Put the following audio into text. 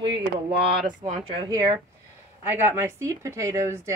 We eat a lot of cilantro here. I got my seed potatoes down.